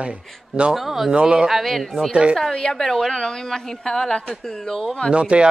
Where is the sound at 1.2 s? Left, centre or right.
Right.